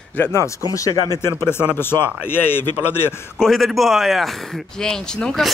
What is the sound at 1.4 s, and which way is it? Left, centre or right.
A man's voice, left.